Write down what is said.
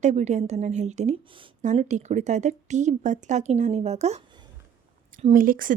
ಬಿಡಿ ಅಂತ ನಾನು ಹೇಳ್ತೀನಿ. ನಾನು ಟೀ ಕುಡಿತಾ ಇದ್ದೆ. ಟೀ ಬದಲಾಗಿ ನಾನಿವಾಗ ಮಿಲೆಕ್ಸ್.